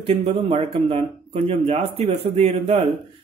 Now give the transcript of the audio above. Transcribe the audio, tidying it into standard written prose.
தின்பதும் வழக்கம்தான். கொஞ்சம் ஜாஸ்தி வசதி இருந்தால்.